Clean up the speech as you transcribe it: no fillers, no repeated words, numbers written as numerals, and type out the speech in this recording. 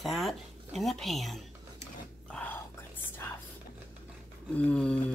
That in the pan. Oh, good stuff.